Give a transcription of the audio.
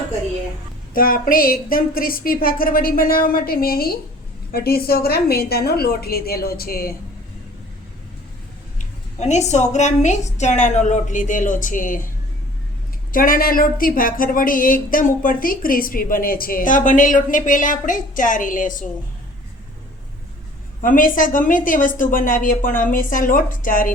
કરીએ. તો આપણે એકદમ ક્રિસ્પી ભાખરવડી બનાવવા માટે મેં અહીં 250 ગ્રામ મેંદાનો લોટ લીધેલો છે અને 100 ગ્રામ મેં ચણાનો લોટ લીધેલો છે. ચણાના લોટથી ભાખરવડી એકદમ ઉપરથી ક્રિસ્પી બને છે. તો આ બંને લોટને પહેલાં આપણે ચારી લેશું. હંમેશા ગમે તે વસ્તુ બનાવીએ પણ હંમેશા લોટ ચારી.